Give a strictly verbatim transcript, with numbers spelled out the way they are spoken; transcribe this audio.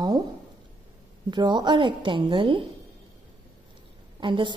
Now draw a rectangle and the